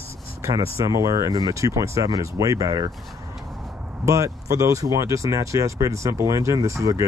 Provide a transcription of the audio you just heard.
kind of similar, and then the 2.7 is way better. But for those who want just a naturally aspirated simple engine, this is a good